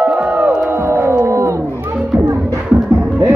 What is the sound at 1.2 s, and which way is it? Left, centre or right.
Crowd, right.